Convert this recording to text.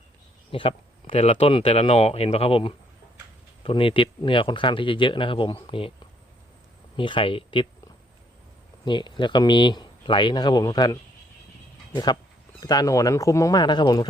นี่ครับแต่ละต้นแต่ละหน่อเห็นไหมครับผม ต้นนี้ติดเนื้อค่อนข้างที่จะเยอะนะครับผมนี่ มีไข่ติด นี่แล้วก็มีไหลนะครับผมทุกท่าน นี่ครับตาหน่อนั้นคุ้มมากๆนะครับผมทุก